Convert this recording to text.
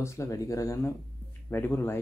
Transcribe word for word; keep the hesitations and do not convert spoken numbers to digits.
ලා වැඩි කරගන්න වැඩිපුර ලයික්.